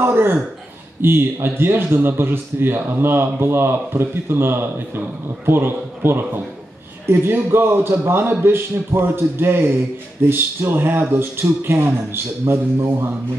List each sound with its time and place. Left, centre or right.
0.0 s speech: right